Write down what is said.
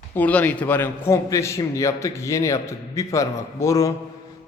Buradan itibaren komple şimdi yaptık. Yeni yaptık. Bir parmak boru.